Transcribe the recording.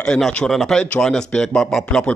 eNaturena phaa eJohannesburg, baphulaphula.